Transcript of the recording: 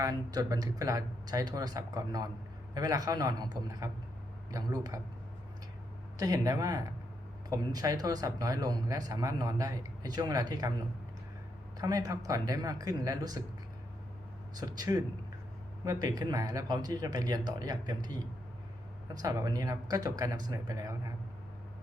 การจดบันทึกเวลาใช้โทรศัพท์ก่อนนอน และเวลาเข้านอนของผมนะครับ ดังรูปครับ จะเห็นได้ว่าผมใช้โทรศัพท์น้อยลง และสามารถนอนได้ในช่วงเวลาที่กำหนดทำให้พักผ่อนได้มากขึ้นและรู้สึกสดชื่น เมื่อตื่นขึ้นมาและพร้อมที่จะไปเรียนต่อได้อย่างเต็มที่ครับสำหรับวันนี้นะครับก็จบการนำเสนอไปแล้วนะครับ